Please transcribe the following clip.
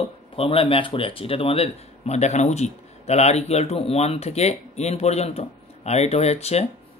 ফর্মুলায় match করে যাচ্ছে, এটা তোমাদের দেখানো উচিত। তাহলে আর equal to 1 থেকে এন পর্যন্ত, আর এটা হয়ে যাচ্ছে।